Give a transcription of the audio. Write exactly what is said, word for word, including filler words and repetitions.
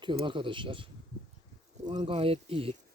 Diyorum arkadaşlar. Kovan gayet iyi.